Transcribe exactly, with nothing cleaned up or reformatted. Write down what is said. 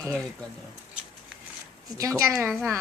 그러니까요. 대충 잘라서.